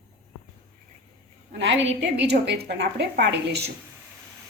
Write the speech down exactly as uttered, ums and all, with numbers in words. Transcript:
અને આવી રીતે બીજો પેજ પણ આપણે પાડી લઈશું.